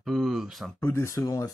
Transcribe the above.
peu décevant à ce